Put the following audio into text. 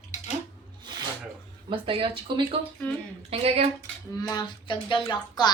ಮಸ್ತ್ ಆಗ್ಯಾವ ಚಿಕ್ಕು ಮಿಕ್ಕು? ಹೆಂಗಾಗ್ಯಾವ? ಮಸ್ತ್ ಎಕ್ದಮ್ ರೊಕ್ಕ.